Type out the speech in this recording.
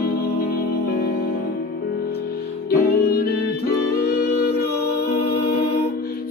눈을 들어.